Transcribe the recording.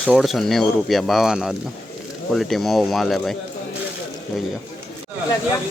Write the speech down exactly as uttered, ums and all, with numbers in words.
સોળસો નેવું રૂપિયા ભાવવાનો આજનો. ક્વોલિટીમાં આવો માલ હે ભાઈ, જોઈ લો.